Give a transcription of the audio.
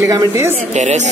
Ligament is Teres.